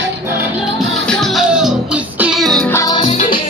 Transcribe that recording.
Oh, it's getting hot in here.